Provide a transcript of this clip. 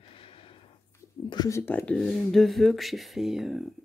Je sais pas, de vœux que j'ai fait.